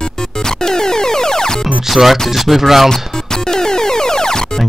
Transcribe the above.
So I have to just move around and